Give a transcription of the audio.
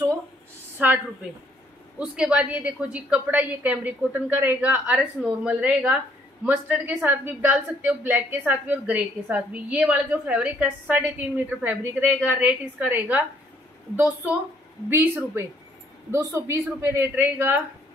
160 रुपए। उसके बाद ये देखो जी कपड़ा, ये कैमरिक कॉटन का रहेगा, RS normal रहेगा। मस्टर्ड के साथ भी डाल सकते हो, ब्लैक के साथ भी और ग्रे के साथ भी। ये वाला जो फैब्रिक है 3.5 मीटर फैब्रिक रहेगा। रेट इसका रहेगा 220 रुपए, 220 रुपए रेट रहेगा।